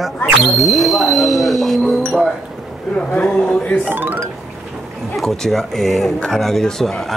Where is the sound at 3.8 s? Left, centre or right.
Right.